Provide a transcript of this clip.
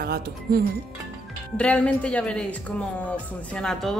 Gato. Realmente ya veréis cómo funciona todo.